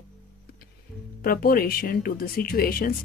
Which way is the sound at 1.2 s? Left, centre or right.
Left.